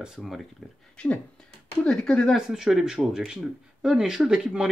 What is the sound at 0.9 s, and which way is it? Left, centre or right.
Speech, left.